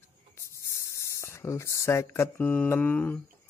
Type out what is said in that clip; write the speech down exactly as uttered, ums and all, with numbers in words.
Seket enem.